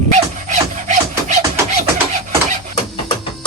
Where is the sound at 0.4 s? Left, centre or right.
Right.